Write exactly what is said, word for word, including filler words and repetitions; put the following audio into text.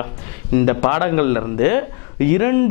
இந்த பாடங்கள்லேருந்து இரண்டு.